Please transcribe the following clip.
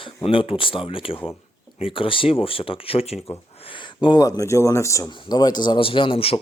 Вони отут ставлять його. І красиво, все так чотенько. Ну ладно, діло не в цьому. Давайте зараз глянемо, що.